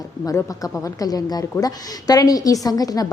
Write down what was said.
మరోపక్క పవన్ కళ్యాణ్ గారు కూడా తనని ఈ సంఘటన